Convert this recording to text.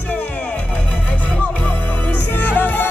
谢。